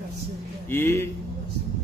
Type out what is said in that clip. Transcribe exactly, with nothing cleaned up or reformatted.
E